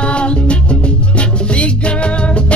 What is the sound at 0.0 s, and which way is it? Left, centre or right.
Music, left.